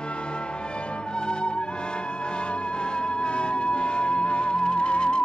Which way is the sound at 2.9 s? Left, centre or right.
Left.